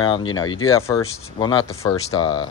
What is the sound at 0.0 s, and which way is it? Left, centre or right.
Speech, centre.